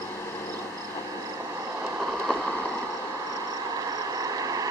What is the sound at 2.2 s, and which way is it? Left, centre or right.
Vehicle, centre.